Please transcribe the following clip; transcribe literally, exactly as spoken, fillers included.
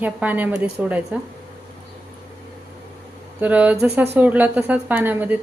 ह्या पाण्यामध्ये सोडायचा. तर जसा सोडला तसाच पाण्यामध्ये.